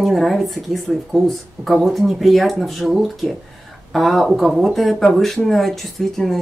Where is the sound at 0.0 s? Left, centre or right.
Centre.